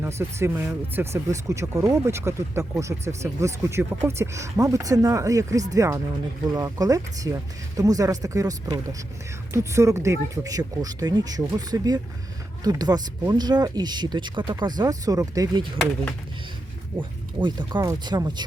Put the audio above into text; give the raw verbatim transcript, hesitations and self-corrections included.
З оцими, це все блискуча коробочка, тут також оце все в блискучій упаковці. Мабуть, це на як різдвяне у них була колекція, тому зараз такий розпродаж. Тут сорок дев'ять вообще коштує, нічого собі. Тут два спонжа і щіточка така за сорок дев'ять гривень. Ой, ой, така оця моча.